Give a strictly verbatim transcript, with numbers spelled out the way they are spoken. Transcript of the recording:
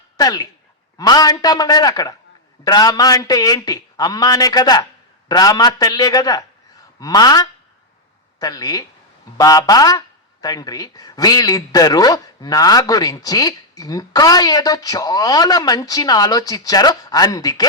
తల్లి. మా అంటామా లేదా అక్కడ? డ్రామా అంటే ఏంటి? అమ్మానే కదా, డ్రామా తల్లే కదా. మా తల్లి, బాబా తండ్రి, వీళ్ళిద్దరూ నా గురించి ఇంకా ఏదో చాలా మంచిని ఆలోచించారు, అందుకే.